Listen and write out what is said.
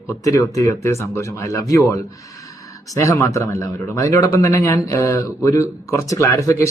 ഒത്തിരി ഒത്തിരി ഒത്തിരി സന്തോഷം. I love you all. സ്നേഹം മാത്രം എല്ലാവരോടും. അതിനോടൊപ്പം തന്നെ ഞാൻ ഒരു കുറച്ച് ക്ലാരിഫിക്കേഷൻ.